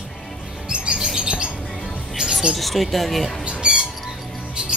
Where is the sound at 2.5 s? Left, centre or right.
Centre.